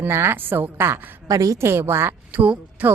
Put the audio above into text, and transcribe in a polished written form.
นะโสกะ ปริเทวะ ทุกโท